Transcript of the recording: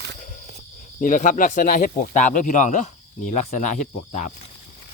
นี่แหละครับลักษณะเห็ดปวกตาบเด้อพี่น้องเด้อนี่ลักษณะเห็ดปวกตาบ